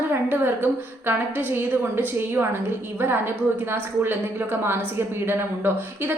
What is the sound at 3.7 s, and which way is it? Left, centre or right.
A woman's voice, right.